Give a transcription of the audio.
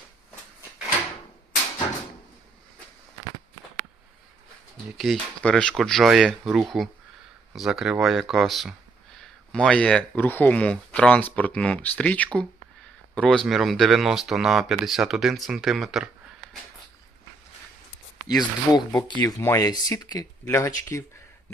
Який перешкоджає руху, закриває касу. Має рухому транспортну стрічку розміром 90 на 51 см. Із двох боків має сітки для гачків.